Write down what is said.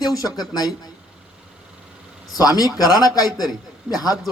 देऊ शकत नाही. स्वामी, करा ना काहीतरी. मी हात.